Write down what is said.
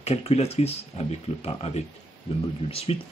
Calculatrice avec le module suite.